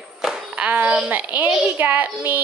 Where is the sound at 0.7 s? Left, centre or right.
Right.